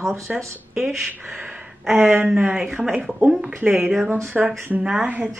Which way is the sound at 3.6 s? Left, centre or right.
Right.